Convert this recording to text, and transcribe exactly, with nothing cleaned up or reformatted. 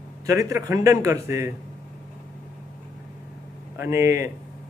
ચરિત્ર ખંડન કરશે અને.